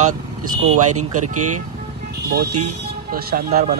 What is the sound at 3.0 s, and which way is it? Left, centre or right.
Speech, right.